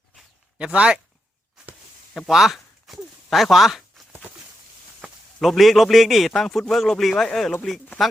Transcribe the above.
แย็บซ้าย แย็บขวา ซ้ายขวา หลบหลีกหลบหลีกดิตั้ง footwork หลบหลีกไว้เออหลบหลีกตั้ง